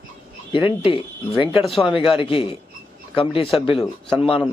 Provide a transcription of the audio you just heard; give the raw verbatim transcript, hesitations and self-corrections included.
ఇరంటి వెంకటస్వామి గారికి కమిటీ సభ్యులు సన్మానం.